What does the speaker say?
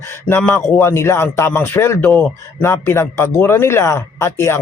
Na makuha nila ang tamang sweldo na pinagpagura nila at.